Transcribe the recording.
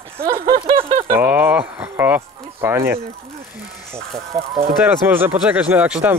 O, panie. To teraz można poczekać, no jak się tam.